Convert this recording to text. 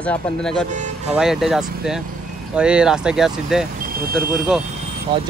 आप पंतनगर हवाई अड्डे जा सकते हैं और ये रास्ता गया सीधे रुद्रपुर को। और जो